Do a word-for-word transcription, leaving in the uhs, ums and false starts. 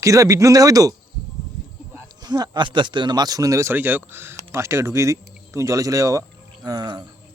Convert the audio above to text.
কি ভাই, বিট নুন দেখাবি তো? আস্তে আস্তে, মানে মাছ শুনে নেবে, সরি। যাই হোক, মাছটাকে ঢুকিয়ে দিই, তুমি জলে চলে যাও বাবা। হ্যাঁ।